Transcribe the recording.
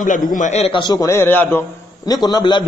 Bila dugu ma, e yɛrɛ ka so kɔnɔ, e yɛrɛ y'a dɔn ni kɔnɔ bila.